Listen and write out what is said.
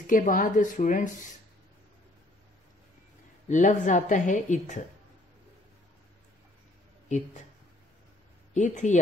इसके बाद स्टूडेंट्स लफ्ज आता है इथ। इथ। इथ।